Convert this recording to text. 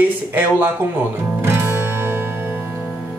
Esse é o Lá com nona.